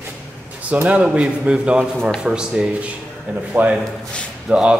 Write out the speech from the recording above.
So now that we've moved on from our first stage and applied the